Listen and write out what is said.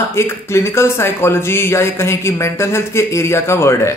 एक clinical psychology या ये कहें कि मेंटल हेल्थ के एरिया का वर्ड है।